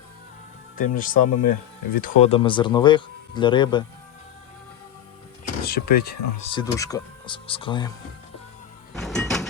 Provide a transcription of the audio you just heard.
Тими ж самими відходами зернових для риби. Щепить, сідушка спускаємо.